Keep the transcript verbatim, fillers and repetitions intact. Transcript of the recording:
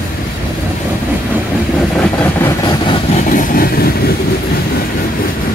(no speech)